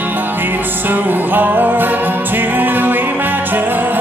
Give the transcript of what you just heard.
It's so hard to imagine.